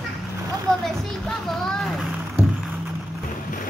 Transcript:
Con vừa vệ sinh quá bố ơi.